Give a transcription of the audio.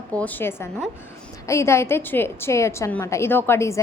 Post చేశాను. ఇదైతే చేయొచ్చు అనమాట. ఇది ఒక డిజైన్.